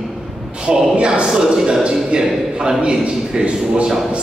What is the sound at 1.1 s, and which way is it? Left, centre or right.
A man's voice, centre.